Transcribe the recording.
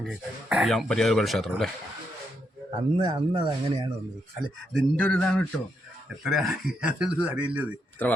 ഈ പരിയാരപുരം ക്ഷേത്രം അല്ലേ? അന്ന് അത് അങ്ങനെയാണ് വന്നത്. അല്ല, ഇതിന്റെ ഒരു ഇതാണ് കേട്ടോ, എത്ര അറിയില്ലത്. എത്ര.